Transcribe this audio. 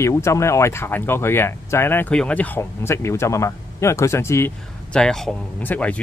秒針咧，我係彈過佢嘅，就係咧佢用一支紅色秒針啊嘛，因為佢上次就係紅色為主。